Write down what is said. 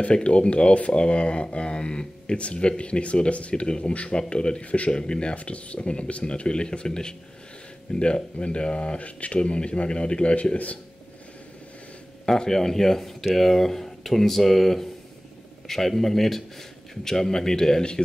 Effekt obendrauf, aber jetzt wirklich nicht so, dass es hier drin rumschwappt oder die Fische irgendwie nervt. Das ist einfach nur ein bisschen natürlicher, finde ich, wenn die Strömung nicht immer genau die gleiche ist. Ach ja, und hier der Tunze Scheibenmagnet. Ich finde Scheibenmagnete ehrlich